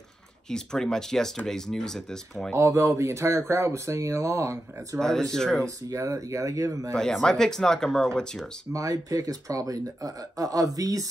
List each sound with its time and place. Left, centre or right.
0.5 s speech: centre
2.5 s speech: right
5.3 s speech: centre
5.9 s speech: right
7.0 s speech: centre
8.7 s speech: right